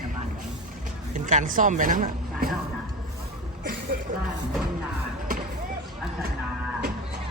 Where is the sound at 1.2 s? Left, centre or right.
Right.